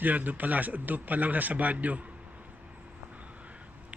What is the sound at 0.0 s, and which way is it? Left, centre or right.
A man's voice, right.